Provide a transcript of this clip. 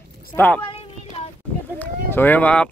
Stop. So yung mga